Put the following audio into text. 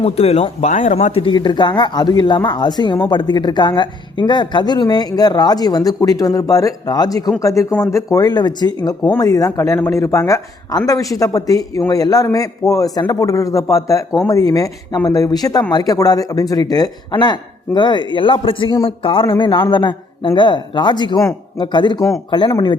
முத்துவேலும் பயங்கரமாக திட்டிக்கிட்டு இருக்காங்க. அதுவும் இல்லாமல் அசிங்கமாக படுத்திக்கிட்டு இருக்காங்க. இங்கே கதிருமே இங்கே ராஜி வந்து கூட்டிகிட்டு வந்திருப்பாரு. ராஜிக்கும் கதிர்க்கும் வந்து கோயிலில் வச்சு இங்கே கோமதி தான் கல்யாணம் பண்ணியிருப்பாங்க. அந்த விஷயத்தை பற்றி இவங்க எல்லாருமே சண்டை போட்டுக்கிட்டு இருக்கிறத பார்த்த கோமதியுமே நம்ம இந்த விஷயத்தை மறைக்கக்கூடாது அப்படின்னு சொல்லிட்டு, ஆனால் இங்கே எல்லா பிரச்சனைக்குமே காரணமே நான் தானே, நாங்கள் ராஜிக்கும் இங்கே கதிர்க்கும் கல்யாணம் பண்ணி.